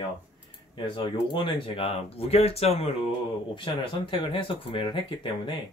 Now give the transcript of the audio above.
그래서 요거는 제가 무결점으로 옵션을 선택을 해서 구매를 했기 때문에.